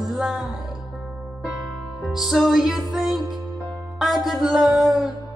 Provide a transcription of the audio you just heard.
Lie. So you think I could learn?